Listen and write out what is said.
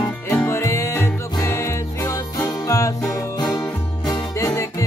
Es por eso que sigo sus pasos desde que